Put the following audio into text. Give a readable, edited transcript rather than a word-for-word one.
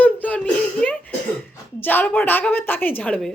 তো নিয়ে গিয়ে যার উপর রাগাবে তাকেই ঝাড়বে।